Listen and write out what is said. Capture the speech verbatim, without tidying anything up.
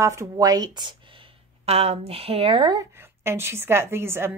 White um, hair, and she's got these